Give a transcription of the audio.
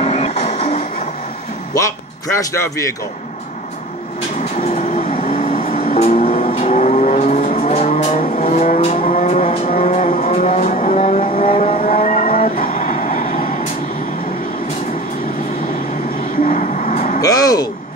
Well, crashed our vehicle. Whoa!